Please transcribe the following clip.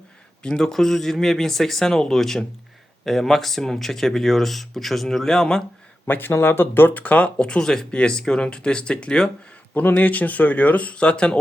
1920'ye 1080 olduğu için maksimum çekebiliyoruz bu çözünürlüğü ama makinalarda 4K 30 FPS görüntü destekliyor. Bunu ne için söylüyoruz? Zaten